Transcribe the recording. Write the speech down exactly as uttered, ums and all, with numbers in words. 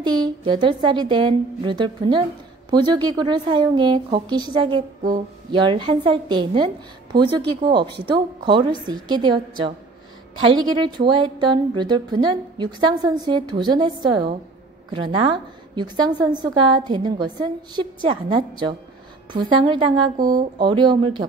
뒤 여덟 살이 된 루돌프는 보조기구를 사용해 걷기 시작했고 열한 살 때에는 보조기구 없이도 걸을 수 있게 되었죠. 달리기를 좋아했던 루돌프는 육상선수에 도전했어요. 그러나 육상선수가 되는 것은 쉽지 않았죠. 부상을 당하고 어려움을 겪